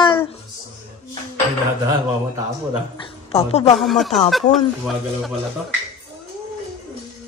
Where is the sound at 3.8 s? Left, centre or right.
Centre.